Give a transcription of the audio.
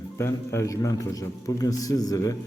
Ben Ercüment Hoca. Bugün sizlere